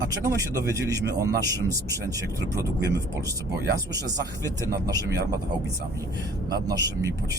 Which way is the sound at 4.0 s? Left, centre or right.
Centre.